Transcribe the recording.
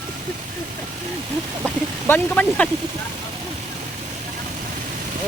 Bangin ko man yan.